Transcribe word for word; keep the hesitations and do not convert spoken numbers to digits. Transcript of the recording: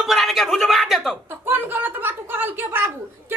पुरान के भुजवा देतौ। तो कोन गलत बात कहल के बाबू? के?